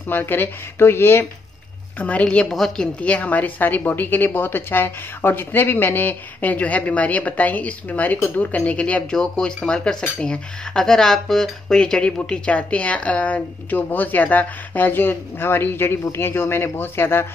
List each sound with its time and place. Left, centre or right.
0.1 s speech: left
2.0 s speech: centre
2.5 s a woman's voice: centre
3.0 s speech: centre